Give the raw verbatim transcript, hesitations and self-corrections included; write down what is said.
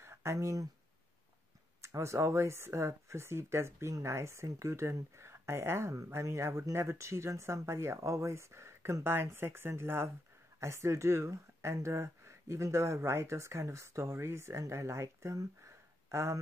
I mean, I was always uh, perceived as being nice and good, and I am. I mean, I would never cheat on somebody. I always combine sex and love. I still do. And uh, even though I write those kind of stories and I like them, um,